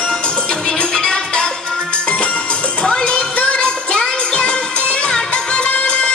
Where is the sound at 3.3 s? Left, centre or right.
Left.